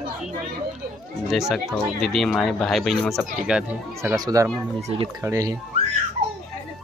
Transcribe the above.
देख सकत हो दीदी माए भाई बहनी मन सब टिकत हे, सगा सोदर मन जैसे कि खड़े हे।